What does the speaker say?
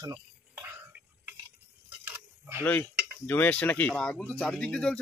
ভালোই জমে এসছে নাকি? আর আগুন তো চারিদিক দিয়ে জ্বলছে।